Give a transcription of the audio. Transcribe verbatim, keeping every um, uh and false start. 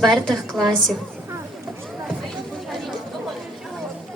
Четвертих класів.